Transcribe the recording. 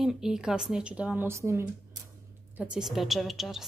I kasnije ću da vam usnimim kad se ispeče večeras.